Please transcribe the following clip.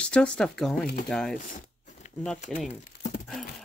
Still stuff going, you guys. I'm not kidding.